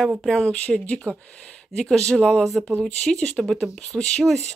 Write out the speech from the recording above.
Его прям вообще дико, дико желала заполучить, и чтобы это случилось.